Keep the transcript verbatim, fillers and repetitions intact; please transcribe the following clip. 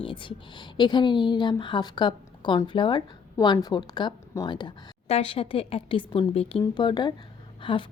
নিয়েছি। এখানে নিয়ে নিলাম half cup cornflour, one fourth cup ময়দা, তার সাথে এক spoon baking powder, half.